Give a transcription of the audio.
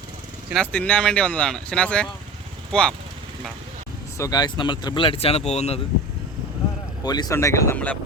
ഷിനാസ് തിന്നാൻ വേണ്ടി വന്നതാണ്. ഷിനാസേ പോവാം. സോ ഗായ്സ്, നമ്മൾ ത്രിബിൾ അടിച്ചാണ് പോകുന്നത്. പോലീസ് ഉണ്ടെങ്കിൽ നമ്മളെ.